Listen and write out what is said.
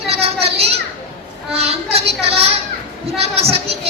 ನಗರದಲ್ಲಿ ಅಂಗವಿಕಲ ಪುನರ್ವಸತಿ.